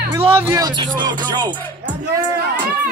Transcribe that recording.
We love you. It's no joke. Yeah.